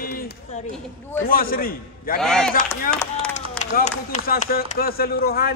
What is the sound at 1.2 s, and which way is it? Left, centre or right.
Speech, left.